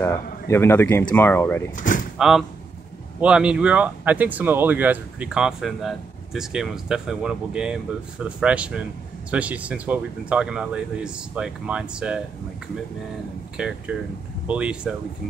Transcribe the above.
You have another game tomorrow already. Well, I mean, I think some of the older guys were pretty confident that this game was definitely a winnable game, but for the freshmen, especially since what we've been talking about lately is like mindset and like commitment and character and belief that we can.